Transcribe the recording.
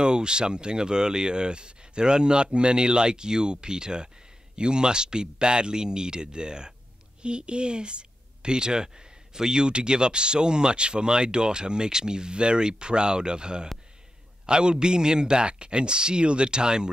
Know something of early Earth. There are not many like you, Peter. You must be badly needed there. He is. Peter, for you to give up so much for my daughter makes me very proud of her. I will beam him back and seal the time.